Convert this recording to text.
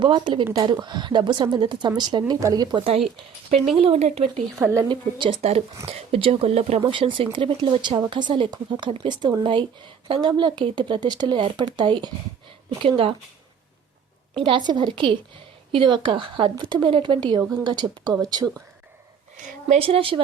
శుభవార్తలు వింటారు. డబ్బు సంబంధిత సమస్యలన్నీ తొలగిపోతాయి. పెండింగ్లో ఉన్నటువంటి పనులన్నీ పూర్తి చేస్తారు. ఉద్యోగుల్లో ప్రమోషన్స్, ఇంక్రిమెంట్లు వచ్చే అవకాశాలు ఎక్కువగా కనిపిస్తూ ఉన్నాయి. సంఘంలో కీర్తి ప్రతిష్టలు ఏర్పడతాయి. ముఖ్యంగా ఈ రాశి వారికి ఇది ఒక అద్భుతమైనటువంటి యోగంగా చెప్పుకోవచ్చు. మేషరాశి.